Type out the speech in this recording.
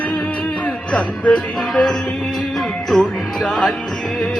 தந்த லீடரு தொழிலாளியே.